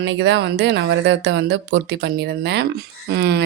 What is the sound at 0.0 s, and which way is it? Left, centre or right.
Speech, right.